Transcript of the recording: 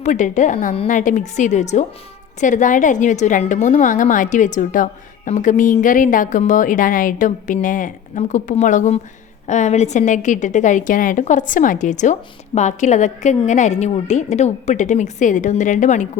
ഉപ്പിട്ടിട്ട് നന്നായിട്ട് മിക്സ് ചെയ്ത് വെച്ചു. ചെറുതായിട്ട് അരിഞ്ഞ് വെച്ചു. 2-3 മാങ്ങ മാറ്റി വെച്ചു കേട്ടോ. നമുക്ക് മീൻകറി ഉണ്ടാക്കുമ്പോൾ ഇടാനായിട്ടും പിന്നെ നമുക്ക് ഉപ്പും മുളകും വെളിച്ചെണ്ണയൊക്കെ ഇട്ടിട്ട് കഴിക്കാനായിട്ടും കുറച്ച് മാറ്റി വെച്ചു. ബാക്കിയുള്ളതൊക്കെ ഇങ്ങനെ അരിഞ്ഞു കൂട്ടി എന്നിട്ട് ഉപ്പിട്ടിട്ട് മിക്സ് ചെയ്തിട്ട് 1-2 മണിക്കൂർ.